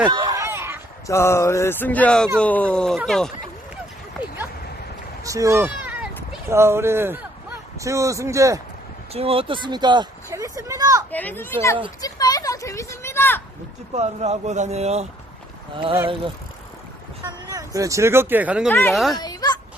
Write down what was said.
자, 우리 승재하고 또 시우. 자, 우리 시우 승재. 지금 어떻습니까? 재밌습니다. 재밌습니다. 재밌어요? 묵찌빠에서 재밌습니다. 묵찌빠를 하고 다녀요. 아이고. 그래, 즐겁게 가는 겁니다. 가위바위보.